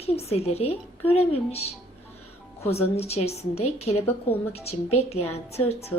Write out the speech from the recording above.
Kimseleri görememiş. Kozanın içerisinde kelebek olmak için bekleyen tırtıl.